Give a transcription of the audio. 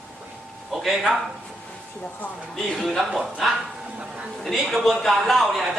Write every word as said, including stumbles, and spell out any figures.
โอเคครับ ทีละข้อ นี่คือทั้งหมดนะ ทีนี้กระบวนการเล่าเนี่ยอาจารย์